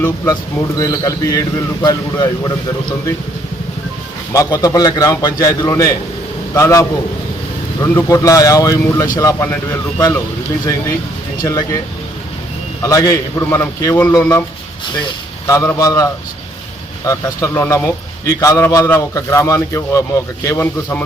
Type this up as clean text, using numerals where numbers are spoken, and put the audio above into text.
Plus 3,000 కలిపి 7,000 రూపాయలు కూడా ఇవ్వడం జరుగుతుంది. మా కొత్తపల్లె గ్రామ పంచాయతీలోనే దాదాపు 2,53,12,000 రూపాయలు రిలీజ్ అయింది పింఛన్లకే. అలాగే ఇప్పుడు మనం K1లో ఉన్నాం, అంటే కాదరబాద్ర కస్టర్లో ఉన్నాము. ఈ కాదరబాద్ర ఒక గ్రామానికి ఒక K1కు సంబంధించి.